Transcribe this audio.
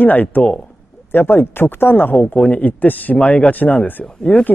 ないと、やっぱり極端な方向に行ってしまいがちなんですよ。勇気。